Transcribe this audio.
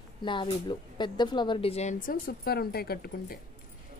Navy blue, పెద్ద flower designs super ఉంటాయి కట్టుకుంటే.